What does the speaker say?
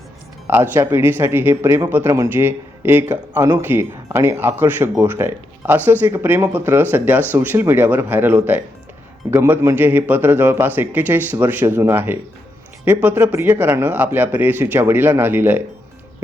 आजच्या पिढीसाठी हे प्रेमपत्र म्हणजे एक अनोखी आणि आकर्षक गोष्ट आहे. असंच एक प्रेमपत्र सध्या सोशल मीडियावर व्हायरल होत आहे. गंमत म्हणजे हे पत्र जवळपास 41 वर्ष जुनं आहे. हे पत्र प्रियकरानं आपल्या प्रेयसीच्या वडिलांना लिहिलं आहे.